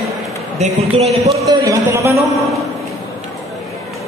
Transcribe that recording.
De Cultura y Deporte, levanten la mano.